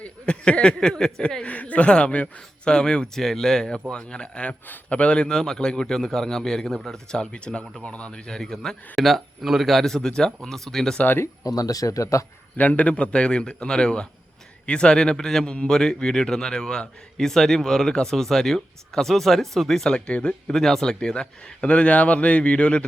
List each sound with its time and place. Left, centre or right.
0.0 s speech: centre
11.4 s speech: left
12.5 s speech: left